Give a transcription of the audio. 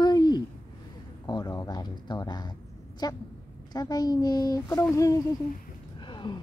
いい。転がるトラちゃん。かわいいね。コロン。